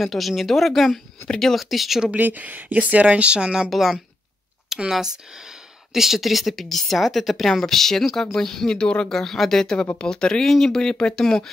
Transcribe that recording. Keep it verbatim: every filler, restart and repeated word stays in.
Тоже недорого, в пределах тысячи рублей. Если раньше она была у нас тысяча триста пятьдесят, это прям вообще, ну, как бы недорого. А до этого по полторы они были, поэтому.